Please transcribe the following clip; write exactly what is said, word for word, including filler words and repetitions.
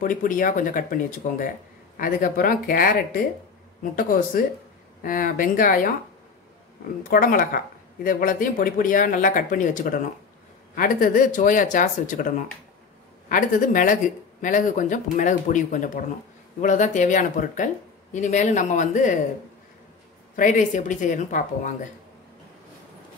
பொடி பொடியாக கொஞ்சம் கட் பண்ணி வச்சுக்கோங்க. அதுக்கப்புறம் கேரட்டு, முட்டைக்கோஸு, வெங்காயம், குடமிளகா, இதை இவ்வளோத்தையும் பொடி பொடியாக நல்லா கட் பண்ணி வச்சுக்கிடணும். அடுத்தது சோயா சாஸ் வச்சுக்கிடணும். அடுத்தது மிளகு, மிளகு கொஞ்சம் மிளகு பொடி கொஞ்சம் போடணும். இவ்வளோ தான் தேவையான பொருட்கள். இனிமேல் நம்ம வந்து ஃப்ரைட் ரைஸ் எப்படி செய்யணும்னு பார்ப்போம் வாங்க.